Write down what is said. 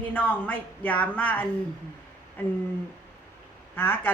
พี่น้องมายามมาอันหากัน